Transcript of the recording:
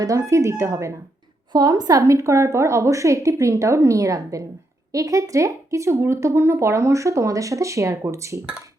আবেদন ফি দিতে হবে না। ফর্ম সাবমিট করার পর অবশ্যই একটি প্রিন্ট আউট নিয়ে রাখবেন। এক্ষেত্রে কিছু গুরুত্বপূর্ণ পরামর্শ তোমাদের সাথে শেয়ার করছি।